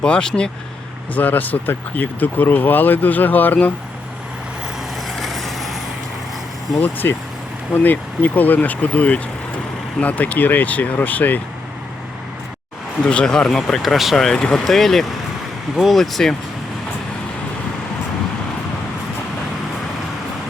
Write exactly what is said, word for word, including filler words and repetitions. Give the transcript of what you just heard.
Башні. Зараз отак їх декорували дуже гарно. Молодці. Вони ніколи не шкодують на такі речі грошей. Дуже гарно прикрашають готелі, вулиці.